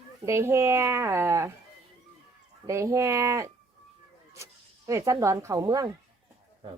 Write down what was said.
ได้แห่ เวสสันดรเข้าเมือง ครับ